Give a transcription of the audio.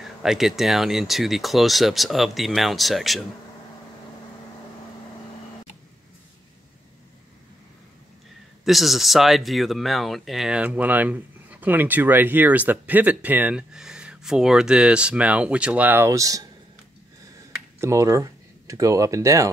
I get down into the close-ups of the mount section. This is a side view of the mount, and what I'm pointing to right here is the pivot pin for this mount, which allows the motor to go up and down.